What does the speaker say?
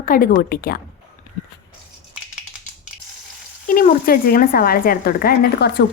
കടുക് പൊട്ടിക്കുക. ഇനി മുറിച്ച് വെച്ചിരിക്കുന്ന സവാള ചേർത്ത് കൊടുക്കുക. എന്നിട്ട് കുറച്ച്